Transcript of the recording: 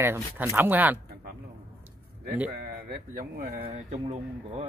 Này thành phẩm hả anh? Thành phẩm luôn. Rep giống chung luôn của.